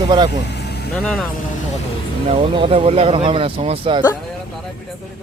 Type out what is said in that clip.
রাখুন। না না না, আমরা অন্য কথা বলছি। না, অন্য কথা বললে এখন হবে না, সমস্যা আছে।